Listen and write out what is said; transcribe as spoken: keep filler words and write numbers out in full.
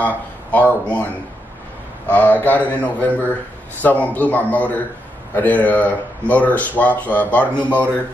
R one. Uh, I got it in November. Someone blew my motor. I did a motor swap, so I bought a new motor.